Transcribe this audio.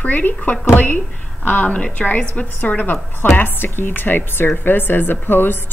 Pretty quickly, and it dries with sort of a plasticky type surface as opposed